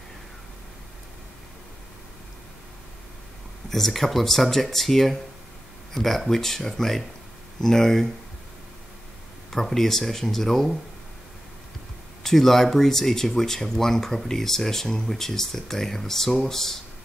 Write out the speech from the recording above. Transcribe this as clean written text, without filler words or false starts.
There's a couple of subjects here about which I've made no property assertions at all. Two libraries, each of which have one property assertion, which is that they have a source.